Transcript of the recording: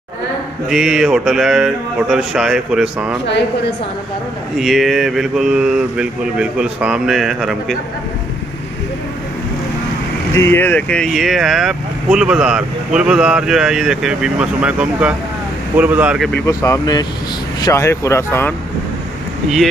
जी ये होटल है, होटल शाह खुरासान। ये बिल्कुल बिल्कुल बिल्कुल सामने है हरम के। जी ये देखें, ये है पुल बाज़ार। पुल बाज़ार जो है ये देखें बीबी मासूमा कुम का पुल बाज़ार के बिल्कुल सामने शाह खुरासान। ये।